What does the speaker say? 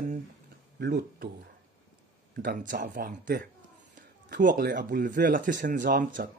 Lut tur dan chah vang te, thluak leh a bul vela thisen zam chat.